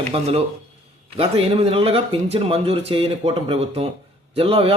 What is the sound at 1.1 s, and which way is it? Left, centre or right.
Speech, right.